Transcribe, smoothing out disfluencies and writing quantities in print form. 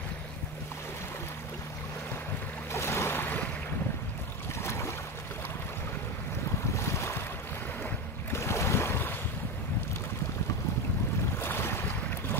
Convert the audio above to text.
(no speech)